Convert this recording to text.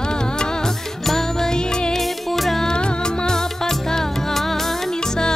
භවයේ පුරා මා පතා නිසා.